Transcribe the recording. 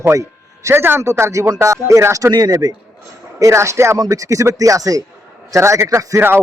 হয়। সে জানতো তার জীবনটা এই রাষ্ট্র নিয়ে নেবে। এই রাষ্ট্রে এমন কিছু ব্যক্তি আছে যারা এক একটা ফেরাও।